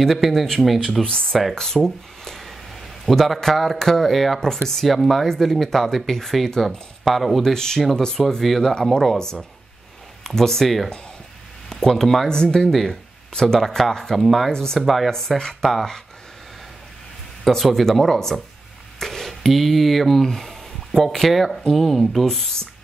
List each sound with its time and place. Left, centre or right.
0.0 s speech: centre
1.0 s a man's voice: centre
7.1 s speech: centre
7.5 s speech: centre
8.4 s speech: centre
11.8 s speech: centre
12.3 s speech: centre
14.5 s speech: centre
14.8 s speech: centre
15.0 s speech: centre
17.7 s speech: centre